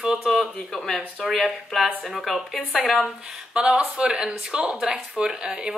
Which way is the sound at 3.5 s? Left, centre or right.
Right.